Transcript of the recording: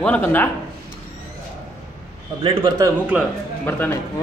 ಓನಕಂದ blood ಬರ್ತಾ ಮೂಕ್ಲ ಬರ್ತಾನೆ.